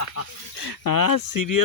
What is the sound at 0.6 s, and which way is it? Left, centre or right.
Speech, left.